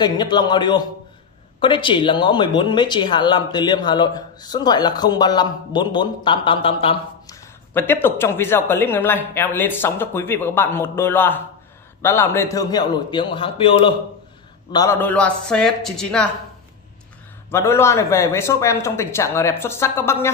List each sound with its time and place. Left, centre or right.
0.0 s speech: centre
7.7 s a man's voice: centre
17.5 s speech: centre